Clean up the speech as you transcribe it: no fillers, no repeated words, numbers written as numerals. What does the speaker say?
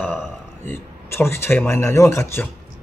이 초록색 차이가 많이 나죠. 같죠.